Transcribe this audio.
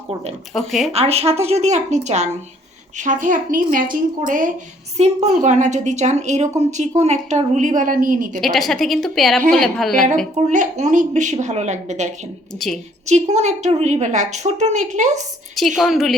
করবেন। ওকে। আর সাথে যদি আপনি চান, সাথে আপনি ম্যাচিং করে সিম্পল গয়না যদি চান, এরকম চিকন একটা রুলিবালা নিয়ে নিতে পারেন। এটার সাথে কিন্তু পেয়ার আপ করলে ভালো লাগবে। পেয়ার আপ করলে অনেক বেশি ভালো লাগবে। দেখেন, চিকন একটা রুলিবালা, ছোট নেকলেস, চিকন রুলি।